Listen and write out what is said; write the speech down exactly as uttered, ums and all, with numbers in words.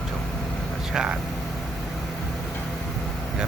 ชมธรรมชาติ และ